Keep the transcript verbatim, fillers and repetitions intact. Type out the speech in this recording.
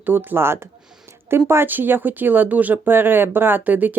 Тут лад. Тим паче я хотіла дуже перебрати дитячі.